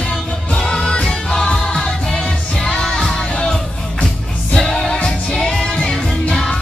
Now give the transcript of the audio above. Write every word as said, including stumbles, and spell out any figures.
Down the boulevard, their shadows searching in the night.